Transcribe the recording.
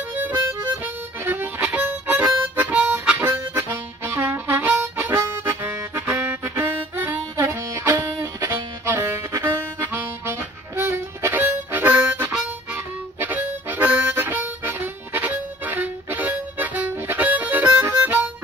(no speech)